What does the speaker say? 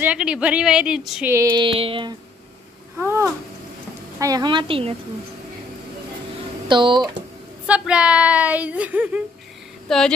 રેકડી ભરી વાયરી છે. હા, અહીંયા હમાતી નથી. તો સરપ્રાઈઝ. તો હજુ.